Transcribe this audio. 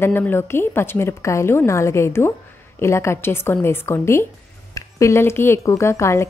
అన్నంలోకి పచ్చిమిరపకాయలు 4-5 ఇలా కట్ చేసుకొని వేసుకోండి. పిల్లలకి ఎక్కువగా కాళ్ళ